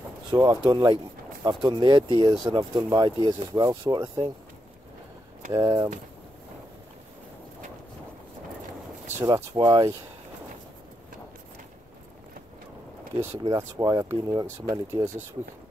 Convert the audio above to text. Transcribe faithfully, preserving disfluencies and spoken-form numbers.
So I've done like, I've done their days and I've done my days as well, sort of thing. Um, so that's why, basically that's why I've been working so many days this week.